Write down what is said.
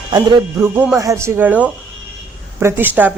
ಅಂದರೆ ಭೃಗು ಮಹರ್ಷಿಗಳು.